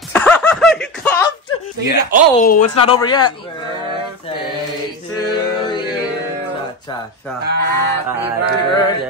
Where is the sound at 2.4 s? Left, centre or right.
Left.